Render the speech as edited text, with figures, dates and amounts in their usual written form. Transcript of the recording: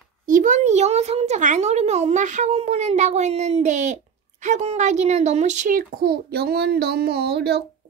이번에 영어 성적 안 오르면 엄마 학원 보낸다고 했는데 학원 가기는 너무 싫고 영어는 너무 어렵고.